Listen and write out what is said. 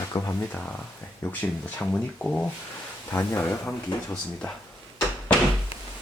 깔끔합니다. 욕실입니다. 창문 있고 단열 환기 좋습니다.